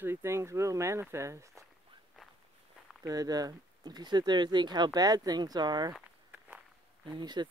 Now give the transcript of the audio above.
Things will manifest. But if you sit there and think how bad things are, and you sit